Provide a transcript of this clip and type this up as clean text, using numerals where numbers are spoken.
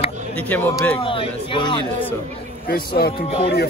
He came up big, and that's what we needed. So this Concordia